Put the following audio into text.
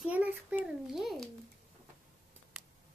Funciona súper bien.